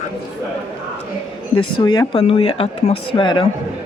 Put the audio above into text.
Де своя панує атмосфера.